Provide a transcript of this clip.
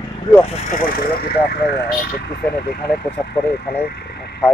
খুবই অস্বাস্থ্যকর পরিবেশ, যেটা আপনারা দেখতেছেন, এখানে প্রসাব করে, এখানেই খায়।